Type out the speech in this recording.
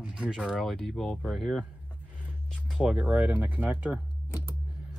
Here's our LED bulb right here. Just plug it right in the connector.